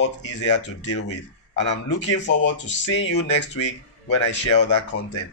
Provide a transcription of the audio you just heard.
Easier to deal with. And I'm looking forward to seeing you next week when I share other content.